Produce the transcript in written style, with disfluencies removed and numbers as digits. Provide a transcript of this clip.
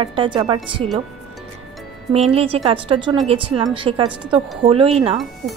8টায় যাবার ছিল। মেনলি যে কাজটার জন্য গেছিলাম সে কাজটা তো হলোই না।